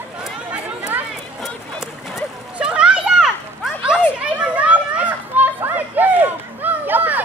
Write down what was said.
Soraya! Als je even loopt, is het gewoon.